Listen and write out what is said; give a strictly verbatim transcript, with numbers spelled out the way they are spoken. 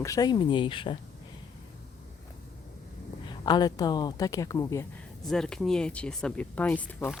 Większe i mniejsze. Ale to, tak jak mówię, zerkniecie sobie Państwo.